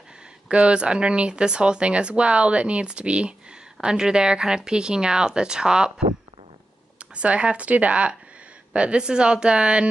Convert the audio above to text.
goes underneath this whole thing as well that needs to be under there, kind of peeking out the top. So I have to do that. But this is all done.